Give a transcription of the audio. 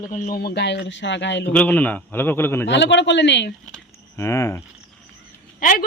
লোম গায়ে ওর সারা গায়ে লোম। কোলে কোলে না, ভালো করে কোলে কোলে। ভালো করে কোলে নে। হ্যাঁ। এই।